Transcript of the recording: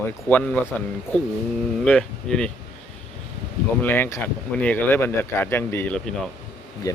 ควันว่าซั่นคุ้งเลยอยู่นี่ ลมแรงคัก มื้อนี้ก็เลยบรรยากาศอย่างดีเลยพี่น้อง เย็น